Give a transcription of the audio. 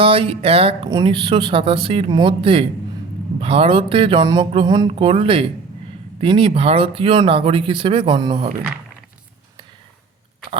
1 1987-র মধ্যে ভারতে জন্মগ্রহণ করলে তিনি ভারতীয় নাগরিক হিসেবে গণ্য হবেন।